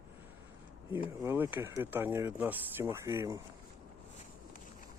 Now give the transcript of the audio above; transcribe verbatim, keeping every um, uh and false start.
І велике вітання від нас з Тимофієм.